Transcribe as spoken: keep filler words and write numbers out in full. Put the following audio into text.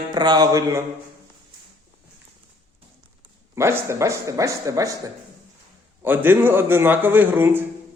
Правильно. Бачите, бачите, бачите, бачите? Один одинаковий ґрунт.